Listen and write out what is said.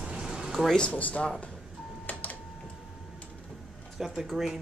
Graceful stop. It's got the green.